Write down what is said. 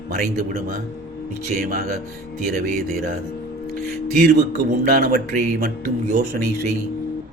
மறைந்து விடுமா? நிச்சயமாக தீரவே தீராது. தீர்வுக்கு உண்டானவற்றை மட்டும் யோசனை செய்.